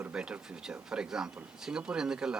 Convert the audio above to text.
Better future. For example, Singapore ఎందుకు?